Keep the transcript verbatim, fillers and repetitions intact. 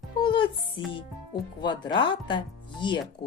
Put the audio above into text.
Молодці, у квадрата є.